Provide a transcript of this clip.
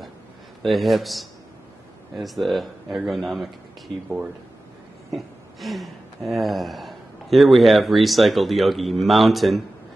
The hips is the ergonomic keyboard. Yeah. Here we have Recycled Yogi Mountain.